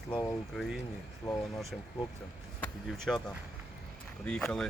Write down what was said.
Слава Україні, слава нашим хлопцям і дівчатам. Приїхали.